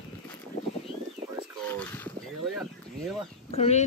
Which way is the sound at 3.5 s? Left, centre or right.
Left.